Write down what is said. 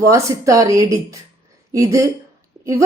வாசித்தார் எடித். இது.